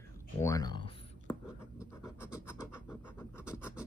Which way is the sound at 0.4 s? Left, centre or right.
Centre.